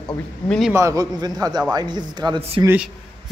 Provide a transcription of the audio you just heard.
Ob ich minimal Rückenwind hatte, aber eigentlich ist es gerade ziemlich.